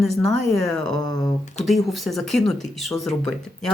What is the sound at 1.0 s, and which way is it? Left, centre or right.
Speech, centre.